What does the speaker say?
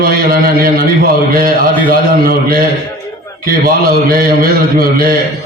நிர்வாகிகளான என் அனீஃபா அவர்களே, RD Rajan அவர்களே, K பால் அவர்களே, எம் வேதலட்சுமி அவர்களே,